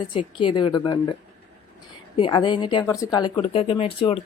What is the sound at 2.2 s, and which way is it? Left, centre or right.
A woman's voice, centre.